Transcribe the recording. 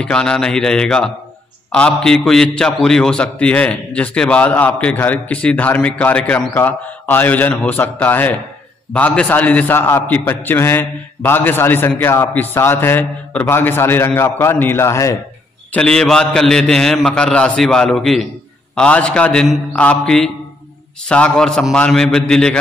ठिकाना नहीं रहेगा। आपकी कोई इच्छा पूरी हो सकती है, जिसके बाद आपके घर किसी धार्मिक कार्यक्रम का आयोजन हो सकता है। भाग्यशाली दिशा आपकी पश्चिम है। भाग्यशाली संख्या आपकी 7 है और भाग्यशाली रंग आपका नीला है। चलिए बात कर लेते हैं मकर राशि वालों की। आज का दिन आपकी साख और सम्मान में वृद्धि लेकर।